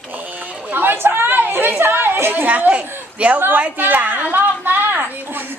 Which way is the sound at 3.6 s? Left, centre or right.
Right.